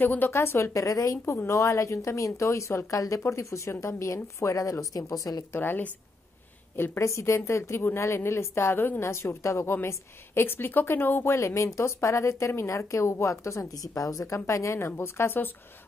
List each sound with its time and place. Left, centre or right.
0.0 s a woman's voice: left
2.9 s a woman's voice: left
5.5 s a woman's voice: left
11.3 s a woman's voice: left